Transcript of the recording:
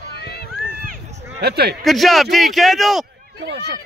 That's it. Good job, D. Kendall. Come on,